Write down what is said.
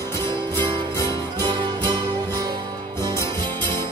(no speech)